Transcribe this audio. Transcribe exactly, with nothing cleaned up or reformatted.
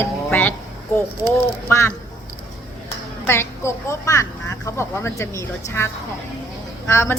Black โกโก้ปั่น Black โกโก้ปั่นนะเขาบอกว่ามันจะมีรสชาติของ อ่ามัน